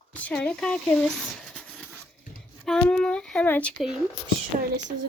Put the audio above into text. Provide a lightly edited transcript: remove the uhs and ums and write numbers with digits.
Şöyle kar küremiz. Ben bunu hemen çıkarayım. Şöyle size.